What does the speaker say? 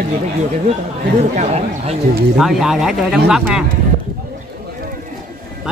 Thôi giờ để tôi đóng góp nha.